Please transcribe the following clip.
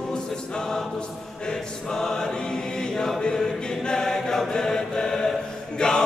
Est natus ex Maria Virgine gaudete.